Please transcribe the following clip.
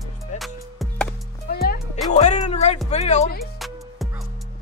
Pitch. Oh yeah? He will hit it in the right field.